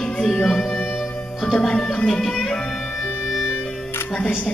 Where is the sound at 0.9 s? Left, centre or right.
Centre.